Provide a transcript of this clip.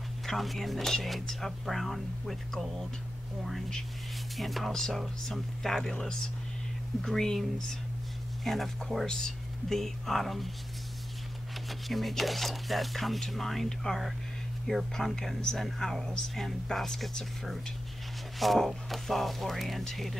Come in the shades of brown with gold, orange, and also some fabulous greens, and of course the autumn images that come to mind are your pumpkins and owls and baskets of fruit, all fall orientated.